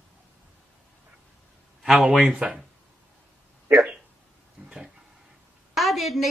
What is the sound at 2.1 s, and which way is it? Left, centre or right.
Speech, centre.